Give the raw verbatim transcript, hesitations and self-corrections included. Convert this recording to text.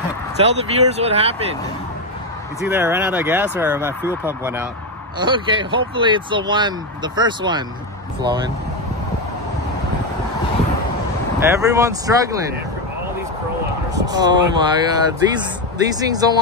Tell the viewers what happened. It's either I ran out of gas or my fuel pump went out. Okay, hopefully it's the one, the first one. Flowing. Everyone's struggling. Every, all these Corolla owners just Oh my god, these these things don't want.